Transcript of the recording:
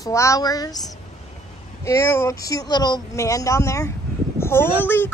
Flowers. Ew, a cute little man down there. Holy.